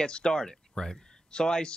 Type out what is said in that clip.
Get started. Right. So I